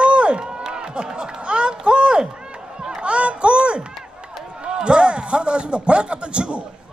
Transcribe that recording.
앙콜! 앙콜! 자, 하나 나가십니다. 보약 같은 친구.